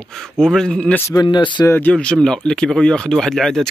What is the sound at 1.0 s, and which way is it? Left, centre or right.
Speech, left.